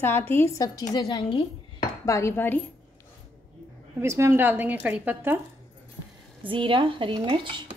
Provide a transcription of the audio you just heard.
साथ ही सब चीज़ें जाएंगी बारी बारी। अब इसमें हम डाल देंगे कड़ी पत्ता, ज़ीरा, हरी मिर्च।